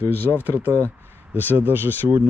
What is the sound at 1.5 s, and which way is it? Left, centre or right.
Speech, right.